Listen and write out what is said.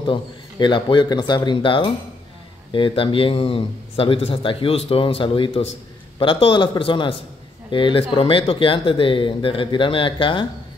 El apoyo que nos ha brindado. También saluditos hasta Houston, saluditos para todas las personas. Les prometo que antes de retirarme de acá,